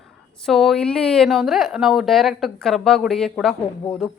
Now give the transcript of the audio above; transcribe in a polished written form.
So ಇಲ್ಲಿ ಏನು ಅಂದರೆ ನಾವು ಡೈರೆಕ್ಟ್ ಗರ್ಭಗುಡಿಗೆ ಕೂಡ ಹೋಗ್ಬೋದು.